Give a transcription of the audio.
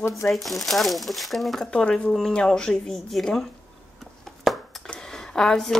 Вот за этими коробочками, которые вы у меня уже видели. Взяла.